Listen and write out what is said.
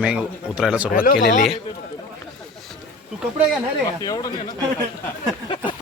मी उतरायला सुरुवात केलेली आहे. तू कपडे घ्या ना रे.